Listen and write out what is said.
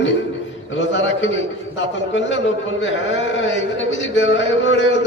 রোজা রাখিনি, দাঁতন করলে লোক বলবে হ্যাঁ এইবারে বুঝি গলায় পড়ে।